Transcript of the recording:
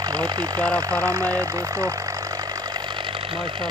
बहुत ही प्यारा फार्म है दोस्तों, माशाअल्लाह।